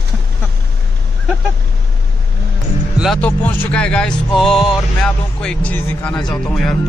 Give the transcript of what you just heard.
ला तो पहुंच चुका है गाइस, और मैं आप लोगों को एक चीज़ दिखाना चाहता हूँ यार।